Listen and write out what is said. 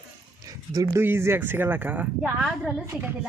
ದುಡ್ಡು ಈಸಿಯಾಗಿ ಸಿಗಲ್ಲಕ್ಕ. ಯಾವ್ದ್ರಲ್ಲೂ ಸಿಗೋದಿಲ್ಲ.